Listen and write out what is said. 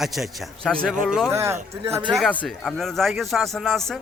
আচ্ছা আচ্ছা। স্যার সে বললো ঠিক আছে, আপনারা যাই কিছু আছে না আছে।